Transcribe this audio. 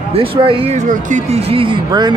This right here is gonna keep these Yeezys brand